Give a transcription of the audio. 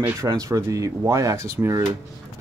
May transfer the Y-axis mirror.